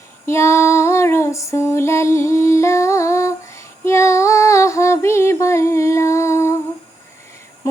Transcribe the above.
ইয়া রাসূলাল্লাহ, ইয়া হাবিবাল্লাহ।